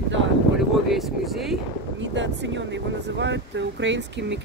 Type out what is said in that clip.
Да, во Львове есть музей, недооцененный, его называют украинским.